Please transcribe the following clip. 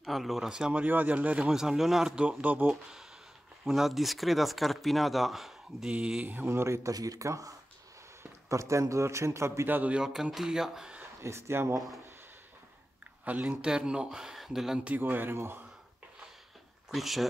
Allora, siamo arrivati all'eremo di San Leonardo dopo una discreta scarpinata di un'oretta circa, partendo dal centro abitato di Rocca Antica, e stiamo all'interno dell'antico eremo. Qui c'è